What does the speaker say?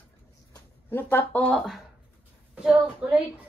Ano pa po? Chocolate.